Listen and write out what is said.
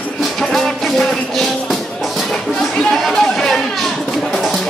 To activate. Activate.